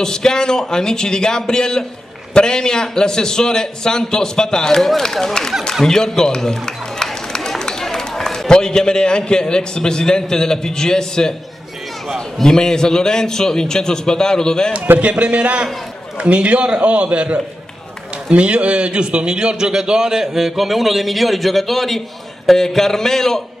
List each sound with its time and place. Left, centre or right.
0.0 s a man's voice: centre
15.0 s a man's voice: right; by 23.4 s centre